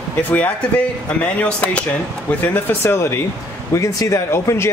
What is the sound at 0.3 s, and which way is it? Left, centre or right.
Speech, centre.